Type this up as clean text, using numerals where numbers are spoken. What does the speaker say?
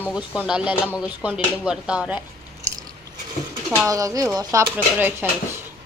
ಮುಗಿಸ್ಕೊಂಡು, ಅಲ್ಲೆಲ್ಲ ಮುಗಿಸ್ಕೊಂಡು ಇಲ್ಲಿಗೆ ಬರ್ತಾವ್ರೆ. ಸೊ ಹಾಗಾಗಿ ಹೊಸ ಪ್ರಿಪ್ರೇಷನ್ಸ್.